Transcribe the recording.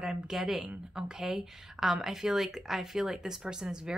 I'm getting, okay? I feel like this person is very